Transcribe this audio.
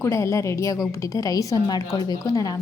ಕೂಡ ಎಲ್ಲ ರೆಡಿಯಾಗಿ ಹೋಗ್ಬಿಟ್ಟಿದೆ. ರೈಸ್ ಒಂದು ಮಾಡ್ಕೊಳ್ಬೇಕು ನಾನು.